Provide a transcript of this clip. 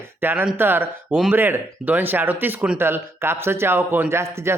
त्यानंतर उमरेड 238 क्विंटल कापसाची आवक होऊन जास्तीत जास्त.